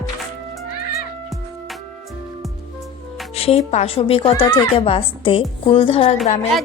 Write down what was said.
সেই পাশবিকতা থেকে বাঁচতে কুলধারা গ্রামের।